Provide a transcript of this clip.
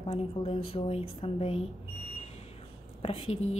Trabalham com lesões também. Para feridas.